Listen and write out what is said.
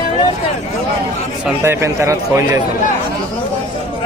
సంత అయిపోయిన తర్వాత ఫోన్ చేద్దాం.